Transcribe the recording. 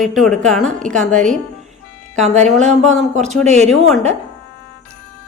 ഇട്ട് കൊടുക്കുകയാണ്. ഈ കാന്താരി മുളകാകുമ്പോൾ നമുക്ക് കുറച്ചുകൂടി എരിവുമുണ്ട്.